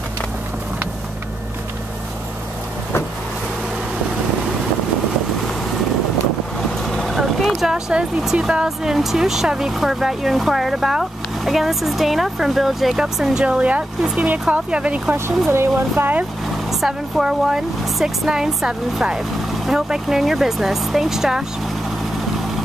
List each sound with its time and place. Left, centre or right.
6.8 s vehicle: centre
8.6 s speech: centre
15.5 s speech: right
16.8 s speech: centre